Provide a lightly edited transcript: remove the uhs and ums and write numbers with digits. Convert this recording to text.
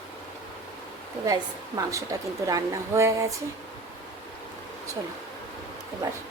তো গাইস, মাংসটা কিন্তু রান্না হয়ে গেছে। চলো এবার।